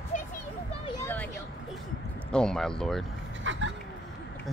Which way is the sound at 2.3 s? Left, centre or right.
Centre.